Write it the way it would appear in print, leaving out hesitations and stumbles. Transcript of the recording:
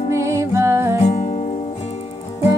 Me, but.